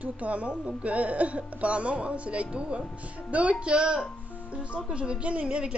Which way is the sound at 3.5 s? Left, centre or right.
Right.